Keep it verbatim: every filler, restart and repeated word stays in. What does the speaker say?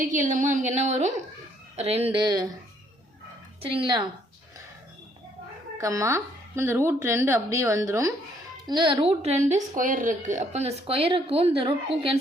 பெருக்கி எழுதும்போது நமக்கு என்ன வரும்? ரெண்டு, சரிங்களா? கம்மா, இந்த ரூட் ரெண்டு அப்படியே வந்துடும். இங்கே ரூட் ரெண்டு ஸ்கொயர் இருக்குது. அப்போ இந்த ஸ்கொயருக்கும் இந்த ரூட்க்கும் கேன்சல்.